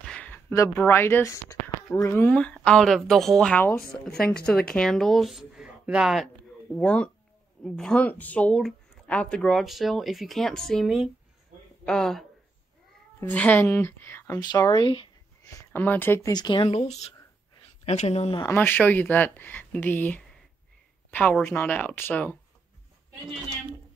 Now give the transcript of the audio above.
The brightest room out of the whole house, thanks to the candles that weren't sold at the garage sale. If you can't see me, then I'm sorry. I'm gonna take these candles. Actually, no, I'm not. I'm gonna show you that the power's not out, so.